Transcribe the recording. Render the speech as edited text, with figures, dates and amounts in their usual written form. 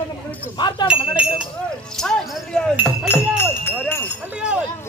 மார்த்தாண்ட மன்னனுக்கும் மல்லிகாவதி. மல்லிகாவதி. மல்லிகாவதி.